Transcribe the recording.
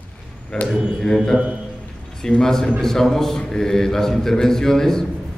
Gracias, presidenta. Sin más, empezamos las intervenciones.